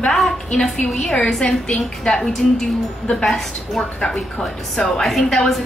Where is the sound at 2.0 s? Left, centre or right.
Centre.